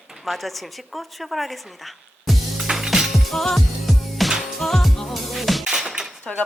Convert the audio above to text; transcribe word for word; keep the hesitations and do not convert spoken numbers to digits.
마저 짐 싣고 출발하겠습니다. 저희가.